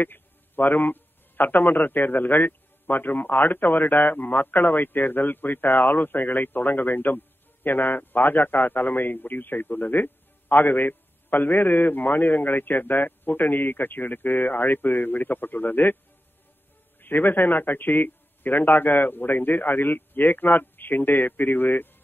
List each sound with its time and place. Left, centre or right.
0.0 s a man's voice: left
17.0 s a man's voice: left